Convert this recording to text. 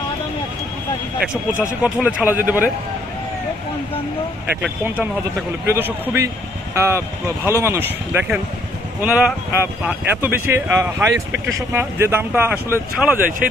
185। কত হলে ছাড়া যেতে পারে? 1,55,000 টাকা হলে। প্রিয় দর্শক, খুবই ভালো মানুষ। দেখেন ওনারা এত বেশি হাই এক্সপেকটেশন না, যে দামটা আসলে ছাড়া যায় সেই।